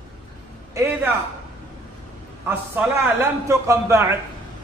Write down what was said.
إذا الصلاة لم تقم بعد.